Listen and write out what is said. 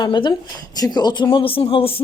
Vermedim. Çünkü oturma odasının halısını